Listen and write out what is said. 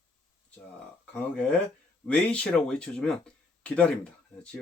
자, 강하게 wait라고 외쳐주면 기다립니다.